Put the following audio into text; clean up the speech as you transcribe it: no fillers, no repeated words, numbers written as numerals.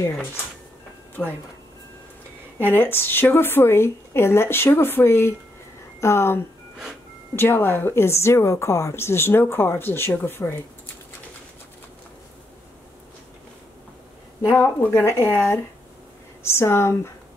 Cherries flavor. And it's sugar-free, and that sugar-free Jell-O is zero carbs. There's no carbs in sugar-free. Now we're going to add some